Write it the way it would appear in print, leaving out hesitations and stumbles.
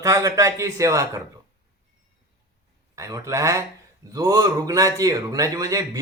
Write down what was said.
तथागताची सेवा करतो. आणि म्हटलं आहे, जो रुग्णाची, रुग्णाची म्हणजे.